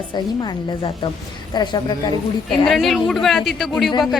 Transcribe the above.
असंही मानलं जातं. तर अशा प्रकारे गुढी तयार झालेली इंद्रनील, उठ बाळा, आहे. तिथं गुढी उभा कर.